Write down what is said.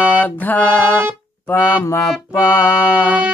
धा प म प।